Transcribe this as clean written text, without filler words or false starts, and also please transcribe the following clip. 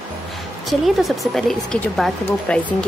चलिए तो सबसे पहले इसकी जो बात है वो प्राइसिंग की।